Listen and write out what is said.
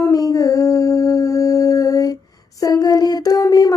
मी ग, संग नेतो मी.